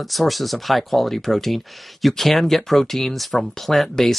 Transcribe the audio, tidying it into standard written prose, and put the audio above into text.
Sources of high quality protein. You can get proteins from plant-based.